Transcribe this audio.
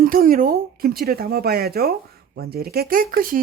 뭉텅이로 김치를 담아봐야죠. 먼저 이렇게 깨끗이.